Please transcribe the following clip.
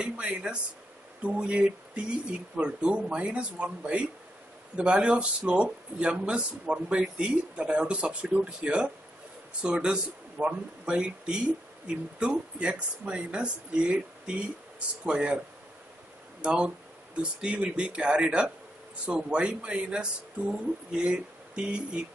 Minus 2at equal to minus 1 by the value of slope m is 1 by t that I have to substitute here. So it is 1 by t into x minus at square. Now this t will be carried up. So y minus 2at.